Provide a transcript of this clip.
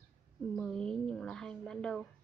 Mới những lá hành ban đầu.